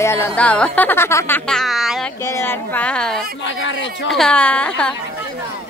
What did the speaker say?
Ya lo andaba. No quiere dar paja.